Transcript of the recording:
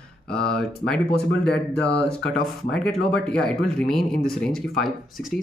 It might be possible that the cutoff might get low, but yeah, it will remain in this range, 560.